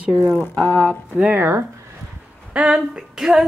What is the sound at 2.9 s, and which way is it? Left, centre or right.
Speech, centre.